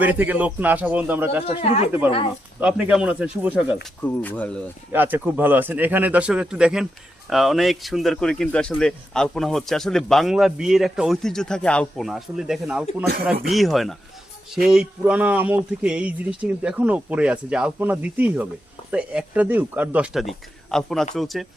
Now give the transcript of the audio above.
বাড়ি থেকে লোক না আসা পর্যন্ত আমরা কাজটা শুরু করতে পারবো না। তো আপনি কেমন আছেন? শুভ সকাল। খুব ভালো। আচ্ছা, খুব ভালো আছেন। এখানে দর্শক একটু দেখেন, অনেক সুন্দর করে কিন্তু আসলে আলপনা হচ্ছে। আসলে বাংলা বিয়ের একটা ঐতিহ্য থাকে আলপনা। আসলে দেখেন, আলপনা ছাড়া বিয়ে হয় না। সেই পুরানো আমল থেকে এই জিনিসটা কিন্তু এখনো পড়ে আছে যে আলপনা দিতেই হবে। তাই একটা দিক আর 10টা দিক আলপনা চলছে।